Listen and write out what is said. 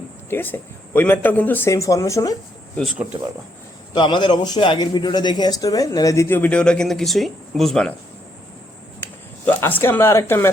ঠিক আছে? ওই ম্যাথটাও কিন্তু সেম ফরমেশনে ইউজ করতে পারবা। তো আমাদের অবশ্যই আগের ভিডিওটা দেখে আসতে হবে, নাহলে দ্বিতীয় ভিডিওটা কিন্তু কিছুই বুঝবা না। তো আজকে আমরা আরেকটা ম্যাথ।